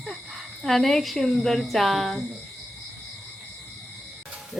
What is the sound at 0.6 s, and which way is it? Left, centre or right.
Speech, centre.